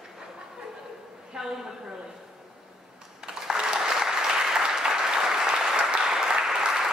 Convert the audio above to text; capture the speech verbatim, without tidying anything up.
Kelly McCurley.